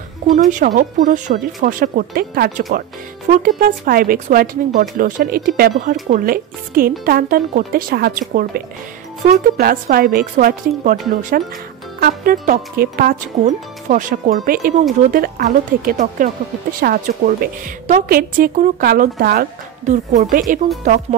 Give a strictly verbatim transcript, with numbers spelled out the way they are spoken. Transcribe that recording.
কুনোই সহ পুরো শরীর ফর্সা করতে কার্যকর। Four K plus five X whitening body lotion এটি ব্যবহার করলে স্কিন টান টান করতে সাহায্য করবে। Four K plus five X whitening body lotion আপনার ত্বককে পাঁচ গুণ ফর্সা করবে এবং রোদের আলো থেকে ত্বককে রক্ষা করতে সাহায্য করবে। ত্বকের যে কোনো কালো দাগ দূর করবে এবং ত্বক।